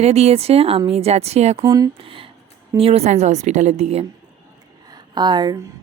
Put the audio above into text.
দিয়েছে। আমি যাচ্ছি এখন নিউরোসায়েন্স হসপিটালের দিকে। আর।